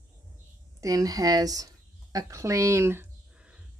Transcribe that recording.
Then has a clean